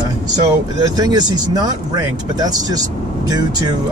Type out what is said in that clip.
So the thing is, he's not ranked, but that's just due to